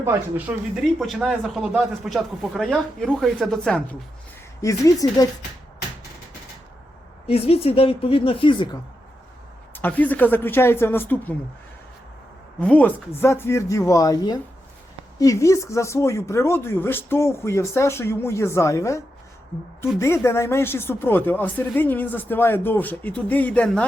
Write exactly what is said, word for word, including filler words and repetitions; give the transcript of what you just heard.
Бачили, що в відрі починає захолодати спочатку по краях і рухається до центру. І звідси йде, і звідси йде відповідна фізика. А фізика заключається в наступному. Воск затвердіває, і віск за своєю природою виштовхує все, що йому є зайве, туди, де найменший супротив, а всередині він застиває довше. І туди йде.